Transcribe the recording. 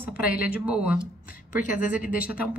Pra ele é de boa. Porque às vezes ele deixa até um